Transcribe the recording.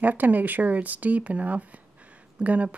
You have to make sure it's deep enough. I'm going to